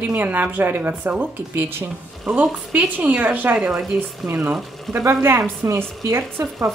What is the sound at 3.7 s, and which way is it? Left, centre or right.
Speech, centre.